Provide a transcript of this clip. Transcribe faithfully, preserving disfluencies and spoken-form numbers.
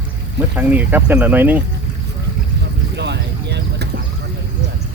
เมื่อทางนี้กลับกันละหน่อยนึง